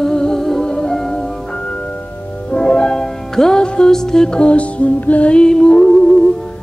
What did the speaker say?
Καθώς στεκόσουν πλάι μου.